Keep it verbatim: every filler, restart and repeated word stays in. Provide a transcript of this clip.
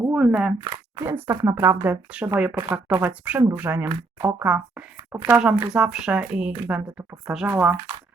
Ogólne, więc tak naprawdę trzeba je potraktować z przymrużeniem oka. Powtarzam to zawsze i będę to powtarzała.